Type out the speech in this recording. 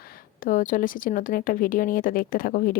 তো চলে এসেছি নতুন একটা ভিডিও নিয়ে, তো দেখতে থাকো ভিডিও।